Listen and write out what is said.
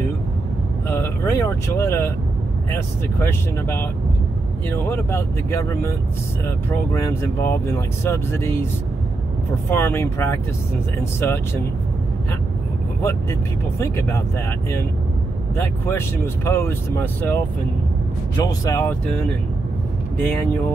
Ray Archuleta asked the question about, you know, what about the government's programs involved in like subsidies for farming practices and such, and what did people think about that? And that question was posed to myself and Joel Salatin and Daniel.